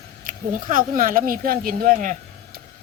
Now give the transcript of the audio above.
หุงข้าวขึ้นมาแล้วมีเพื่อนกินด้วยไง